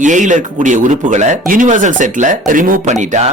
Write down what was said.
ஏல இருக்கக்கூடிய உறுப்புகளை யூனிவர்சல் செட்ல ரிமூவ் பண்ணிட்டா.